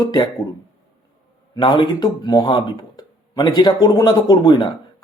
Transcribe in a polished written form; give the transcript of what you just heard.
ত্যাগ করুন, না হলে কিন্তু মহা বিপদ। মানে যেটা করবো না তো করবোই না।